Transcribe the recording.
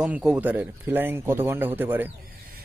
কবুতরের ফ্লাইং কত ঘন্টা হতে পারে?